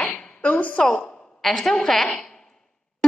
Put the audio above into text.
É o Sol. Esta é o ré.